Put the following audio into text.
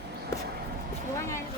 หรือว่าไง